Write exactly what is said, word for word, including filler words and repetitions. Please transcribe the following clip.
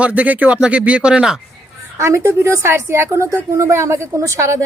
ঘর দেখে কেউ আপনাকে বিয়ে করে না? আমি তো ভিডিও ছাড়ছি, এখনো তো কোনো ভাই আমাকে কোনো সাড়া দেয়।